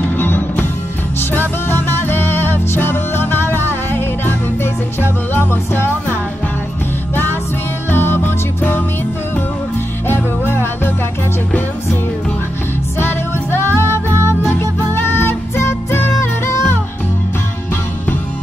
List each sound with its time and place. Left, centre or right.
0.0 s music: left
7.9 s music: left
10.0 s music: left
13.0 s music: left